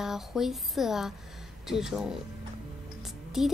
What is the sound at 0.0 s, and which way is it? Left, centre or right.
Speech, centre.